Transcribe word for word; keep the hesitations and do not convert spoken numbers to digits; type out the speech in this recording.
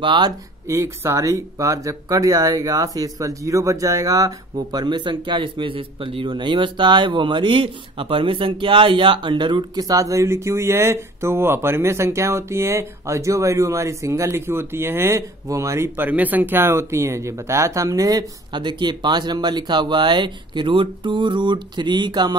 बाद एक सारी बार जब कट जाएगा शेषफल जीरो बच जाएगा, वो परिमेय संख्या। जिसमें शेषफल जीरो नहीं बचता है वो हमारी अपरिमेय संख्या, या अंडर रूट के साथ वैल्यू लिखी हुई है तो वो अपरिमेय संख्याएं होती हैं, और जो वैल्यू हमारी सिंगल लिखी होती है वो हमारी परिमेय संख्याएं होती हैं। ये बताया था हमने। अब देखिए पांच नंबर लिखा हुआ है कि root two root three comma।